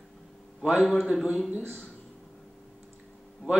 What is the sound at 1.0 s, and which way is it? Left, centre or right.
Speech, centre.